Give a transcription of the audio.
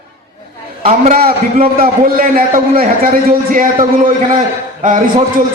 আমরা বিপ্লবদা বললেন এতগুলো হ্যাচারি চলছে, এতগুলো ওইখানে রিসোর্ট চলছে।